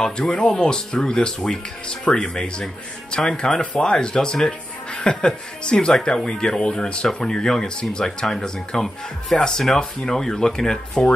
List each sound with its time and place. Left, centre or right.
0.0 s speech: centre